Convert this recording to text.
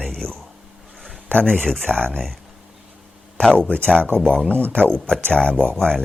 อยู่ ท่านให้ศึกษาไง ถ้าอุปชาก็บอกนู่นถ้าอุปัชฌาย์บอกว่าอะไร